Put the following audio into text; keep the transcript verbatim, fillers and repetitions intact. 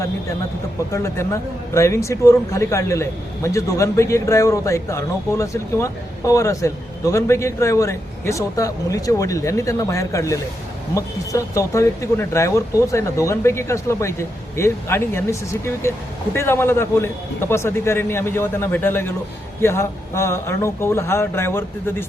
त्यांना तिथं पकडलं, त्यांना ड्रायव्हिंग सीटवरून खाली काढलेलं आहे. म्हणजे दोघांपैकी एक ड्रायव्हर होता, एक तर अर्णव कौल असेल किंवा पवार असेल, दोघांपैकी एक ड्रायव्हर आहे. हे स्वतः मुलीचे वडील यांनी त्यांना बाहेर काढलेलं आहे. मग तिसरा चौथा व्यक्ती कोण आहे? ड्रायव्हर तोच आहे ना, दोघांपैकी एक असलं पाहिजे हे. आणि यांनी सीसीटीव्ही फुटेज आम्हाला दाखवले तपास अधिकाऱ्यांनी. आम्ही जेव्हा त्यांना भेटायला गेलो की हा अ, अर्णव कौल हा ड्रायव्हर तिथं दिसतो.